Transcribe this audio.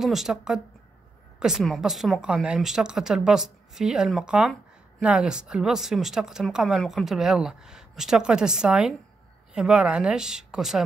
مشتقة قسمة بسط ومقام، يعني مشتقة البسط في المقام ناقص البسط في مشتقة المقام على المقام تربيع. يلا، مشتقة ال sine عبارة عن إيش؟ cosine.